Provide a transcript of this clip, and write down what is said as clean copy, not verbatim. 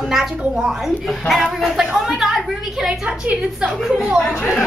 Magical wand, and everyone's like, oh my god, Ruby, can I touch it? It's so cool.